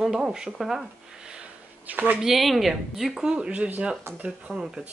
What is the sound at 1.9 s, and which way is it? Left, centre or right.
Speech, right.